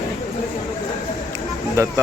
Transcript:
Datta.